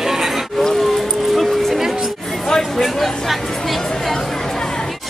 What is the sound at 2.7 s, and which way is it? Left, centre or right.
Speech, centre.